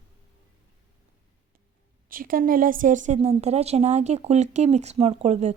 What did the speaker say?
ಚಿಕನ್ನೆಲ್ಲ ಸೇರಿಸಿದ ನಂತರ ಚೆನ್ನಾಗಿ ಕುಲ್ಕಿ ಮಿಕ್ಸ್ ಮಾಡ್ಕೊಳ್ಬೇಕು.